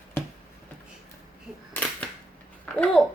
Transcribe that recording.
오!